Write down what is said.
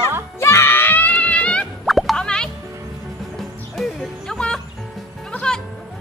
ยา พร้อมไหม ยกมือ ยกมือขึ้น